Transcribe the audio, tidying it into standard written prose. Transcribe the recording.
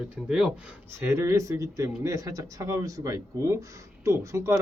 텐데요. 젤을 쓰기 때문에 살짝 차가울 수가 있고 또 손가락.